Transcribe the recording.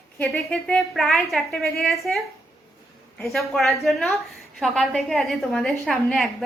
খেতে খেতে প্রায় 4টে বেজে গেছে। এসব করার জন্য সকাল থেকে আজ তোমাদের সামনে একদম।